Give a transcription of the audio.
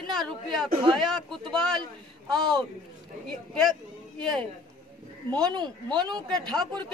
इतना रुपया खाया कुतवाल और ये मोनू के ठाकुर।